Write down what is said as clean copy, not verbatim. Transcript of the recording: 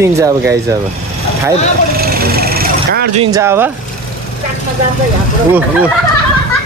अब गाइस अब खाइ कहाँ जुइन्छ अब? ऊ।